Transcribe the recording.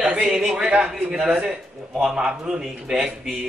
Tapi ini kita sebenarnya sih mohon maaf dulu nih ke BXB.